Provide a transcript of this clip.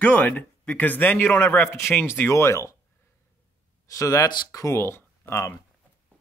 good because then you don't ever have to change the oil. So that's cool.